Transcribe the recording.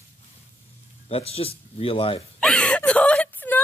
That's just real life. No, it's not.